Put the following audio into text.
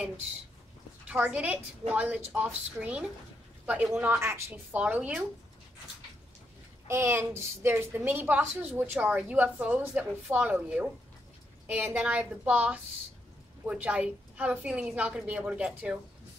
And target it while it's off screen, but it will not actually follow you. And there's the Minibosses, which are UFOs that will follow you. And then I have the boss, which I have a feeling he's not going to be able to get to.